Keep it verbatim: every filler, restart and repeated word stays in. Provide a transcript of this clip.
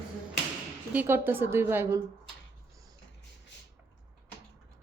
কি করতেছে দুই ভাই বোন?